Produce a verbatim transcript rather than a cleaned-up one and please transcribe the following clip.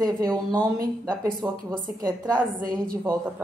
Escrever o nome da pessoa que você quer trazer de volta para